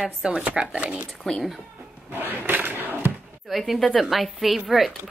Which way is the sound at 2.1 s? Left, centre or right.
Right.